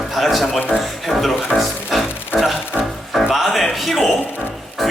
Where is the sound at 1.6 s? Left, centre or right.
Centre.